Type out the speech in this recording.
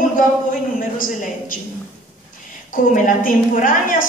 Promulgò poi numerose leggi, come la temporanea